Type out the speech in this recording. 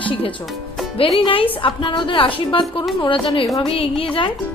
শিখেছো। Very nice. আপনারা ওদের আশীর্বাদ করুন, ওরা যেন এভাবেই এগিয়ে যায়।